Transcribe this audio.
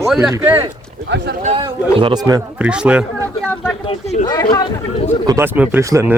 Зараз ми прийшли. Кудись ми прийшли, не